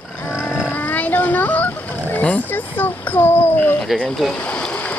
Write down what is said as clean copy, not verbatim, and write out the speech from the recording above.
I don't know. It's just so cold. Okay, can you do it?